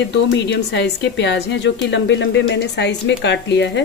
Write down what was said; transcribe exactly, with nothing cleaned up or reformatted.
दो medium size के प्याज हैं जो कि लंबे लंबे मैंने साइज में काट लिया है।